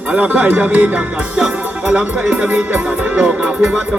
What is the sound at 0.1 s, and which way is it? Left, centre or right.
Speech, right.